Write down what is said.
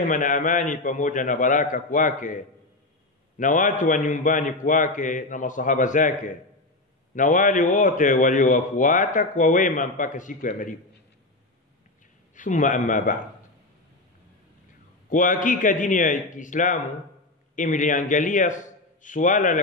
Na amani pamoja na baraka kwake na watu wa nyumbani kwake na masahaba zake na wale wote waliowafuata kwa wema mpaka siku ya malipo. Thumma amma ba'd, kwa hakika dini ya Kiislamu imeliangalia suala la